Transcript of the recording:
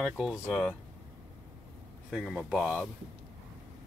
Chronicles thingamabob.